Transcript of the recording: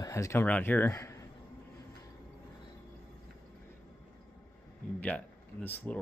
As you come around here, you got this little